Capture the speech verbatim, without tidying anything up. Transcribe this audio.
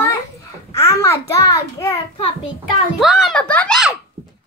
I'm a dog, you're a puppy. Golly. What? I'm a puppy!